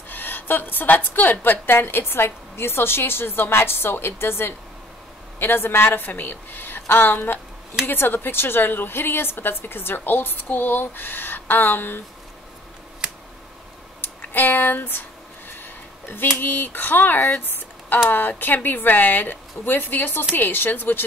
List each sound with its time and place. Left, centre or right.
0.1 s a woman's voice: left
14.0 s a sound: left
18.4 s a woman's voice: left